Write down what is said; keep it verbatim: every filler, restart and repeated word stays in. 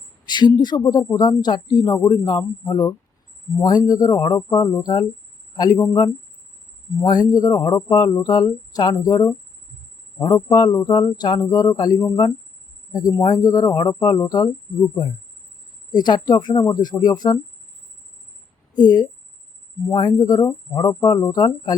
সিন্ধু সভ্যতার প্রধান চারটি নগরীর নাম হল মহেঞ্জোদারো, হরপ্পা, লোথাল, কালীবঙ্গান, মহেঞ্জোদারো, হরপ্পা, লোথাল, চানহুদারো, হরপ্পা, লোথাল, চানহুদারো, কালীবঙ্গান, নাকি মহেঞ্জোদারো, হরপ্পা, লোথাল, রূপগড়? এই চারটি অপশানের মধ্যে সঠিক অপশান এ, মহেঞ্জোদারো, হরপ্পা, লোথাল, কালী।